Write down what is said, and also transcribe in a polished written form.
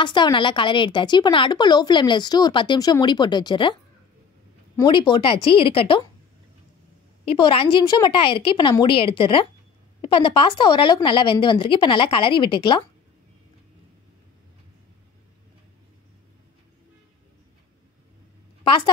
பாஸ்தாவை நல்லா கலரி எடுத்தாச்சு. இப்போ நான் அடுப்பை லோ ஃப்ளேமில் வச்சுட்டு ஒரு 10 நிமிஷம் மூடி போட்டு வச்சிடுறேன். மூடி போட்டாச்சு, இருக்கட்டும். இப்போ ஒரு 5 நிமிஷம் மட்டும் ஆயிருக்கு. இப்போ நான் மூடி எடுத்துடுறேன். இப்போ அந்த பாஸ்தா ஓரளவுக்கு நல்லா வெந்து வந்திருக்கு. இப்போ நல்லா கலரி விட்டுக்கலாம். பாஸ்தா.